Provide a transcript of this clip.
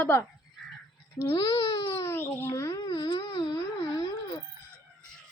Ba?